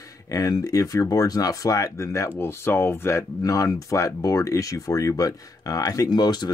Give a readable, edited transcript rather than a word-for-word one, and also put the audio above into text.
And if your board's not flat, then that will solve that non-flat board issue for you. But I think most of us